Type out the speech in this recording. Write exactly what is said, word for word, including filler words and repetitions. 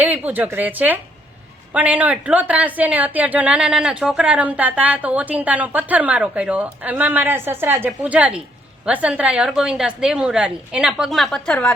દેવી પૂજક રહે છે, પણ એનો એટલો ત્રાસ છે ને અત્યારે જો નાના નાના છોકરા રમતા હતા તો ઓચિંતાનો પથ્થર મારો કર્યો. એમાં મારા સસરા જે પૂજારી વસંતરાય હરગોવિંદાસ દેવમુરારી, એના પગમાં પથ્થર વાગ.